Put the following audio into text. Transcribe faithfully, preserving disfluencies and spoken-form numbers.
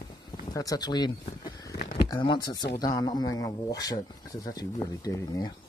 That's actually in. And then once it's all done, I'm then gonna wash it, because it's actually really dirty now.